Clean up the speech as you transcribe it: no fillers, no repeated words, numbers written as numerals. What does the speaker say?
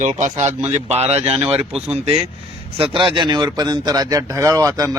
जवळपास आज म्हणजे 12 जानेवारीपासून ते 17 जानेवारीपर्यंत राज्यात ढगाळ वातावरण.